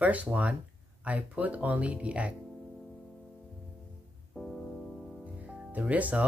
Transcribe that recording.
First one, I put only the egg. The result.